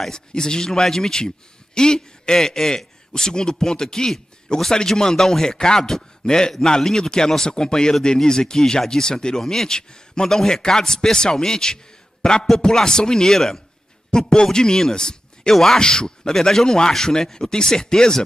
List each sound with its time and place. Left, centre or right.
0.1 s a man's voice: centre
15.8 s a man's voice: centre